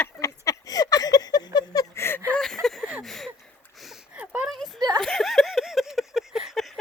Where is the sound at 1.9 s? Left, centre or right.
Left.